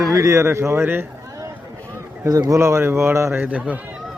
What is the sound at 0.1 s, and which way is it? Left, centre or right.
Speech, right.